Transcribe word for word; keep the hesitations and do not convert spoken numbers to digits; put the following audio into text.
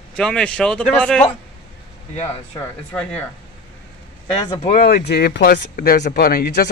Do you want me to show the, The button? Yeah, sure. It's right here. It has a blue L E D, plus there's a button. You just